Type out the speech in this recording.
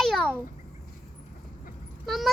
Mama.